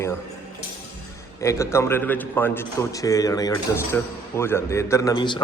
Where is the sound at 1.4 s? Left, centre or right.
Centre.